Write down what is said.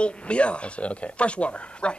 Yeah. That's okay. Fresh water, right.